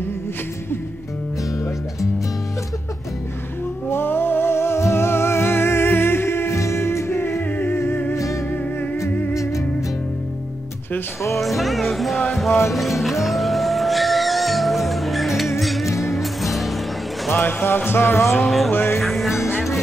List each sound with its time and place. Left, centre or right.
3.9 s music: left
9.3 s music: left
11.3 s speech: centre
13.2 s music: centre
17.3 s music: left
18.9 s music: centre